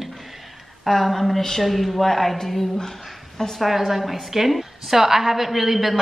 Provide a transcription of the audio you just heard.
I'm gonna show you what I do as far as like my skin. So I haven't really been